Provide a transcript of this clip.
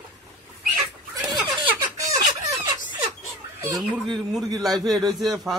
এটা মুরগির লাইফে এটা হচ্ছে।